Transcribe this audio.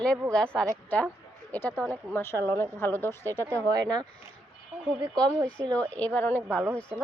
লেবু গাছ আরেকটা, এটা তো অনেক মাশাআল্লাহ অনেক ভালো ধরছে, এটাতে হয় না, খুবই কম হয়েছিল, এবার অনেক ভালো হয়েছে।